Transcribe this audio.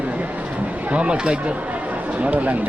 How much like that? Mura lang.